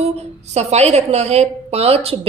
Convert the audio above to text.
सफाई रखना है। 5।